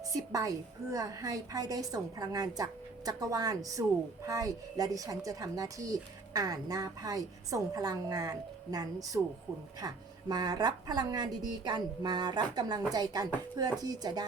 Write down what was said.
10 ใบเพื่อให้ไพ่ได้ส่งพลังงานจากจักรวาลสู่ไพ่และดิฉันจะทำหน้าที่อ่านหน้าไพ่ส่งพลังงานนั้นสู่คุณค่ะ มารับพลังงานดีๆกัน มารับกำลังใจกันเพื่อที่จะได้